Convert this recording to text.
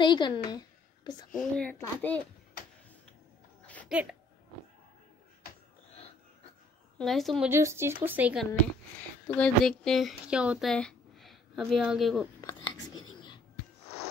सही करना है। गाइस तो मुझे उस चीज़ को सही करना है। तो गाइस देखते हैं क्या होता है अभी आगे को। पता।